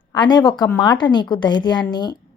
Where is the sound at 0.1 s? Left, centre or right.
Left.